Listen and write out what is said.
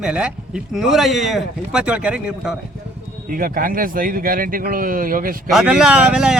ಮೇಲೆ 127 ಕೆರೆಗೆ ನೀರು ಬಿಟ್ಟವ್ರೆ. ಈಗ ಕಾಂಗ್ರೆಸ್ 5 ಗ್ಯಾರಂಟಿಗಳು ಯೋಗೇಶ್ ಅವೆಲ್ಲ.